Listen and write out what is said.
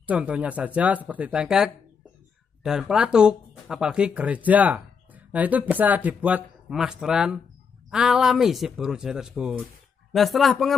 Contohnya saja seperti tengkek dan pelatuk, apalagi gereja. Nah, itu bisa dibuat masteran alami si burung cendet tersebut. Nah, setelah